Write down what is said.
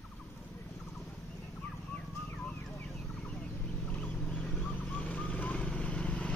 (no speech)